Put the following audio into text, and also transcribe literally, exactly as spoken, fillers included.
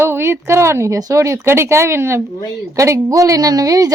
ઈ જ કરવાની છે. સોડિયું ઘડીક આવીને ઘડીક બોલીને અને વી.